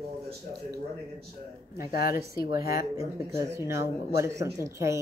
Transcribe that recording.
I gotta see what happens because, you know, what if something changes?